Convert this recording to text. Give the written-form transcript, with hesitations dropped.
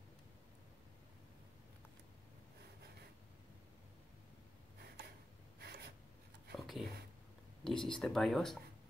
Okay, this is the BIOS.